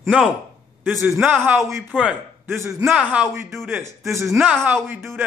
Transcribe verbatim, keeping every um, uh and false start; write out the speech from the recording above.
No, this is not how we pray. This is not how we do this. This is not how we do that.